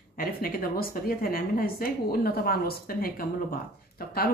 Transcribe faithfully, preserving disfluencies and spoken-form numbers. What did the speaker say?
عرفنا كده الوصفة ديت هنعملها إزاي، وقلنا طبعا الوصفتين هيكملوا بعض. طب تعالوا.